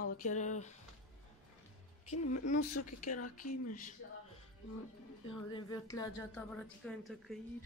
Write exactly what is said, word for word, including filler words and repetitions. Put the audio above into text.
Aqui era... Aqui não, não sei o que é que era aqui, mas... Já podem ver, o telhado já está praticamente a cair.